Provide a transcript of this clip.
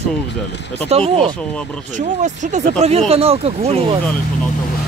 Что вы взяли? Это плод С того. вашего воображения. Чего у вас? Что это за проверка на алкоголь у вас? Чего вы взяли, что на алкоголь?